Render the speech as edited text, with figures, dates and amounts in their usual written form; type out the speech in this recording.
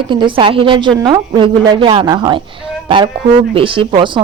কিন্তু সাহিরার জন্য রেগুলারলি আনা হয়, তার খুব বেশি পছন্দ।